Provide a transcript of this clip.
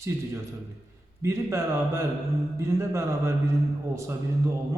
Kiçikdir götürdük. Biri bərabər, birində bərabər birin olsa, birində olmaz.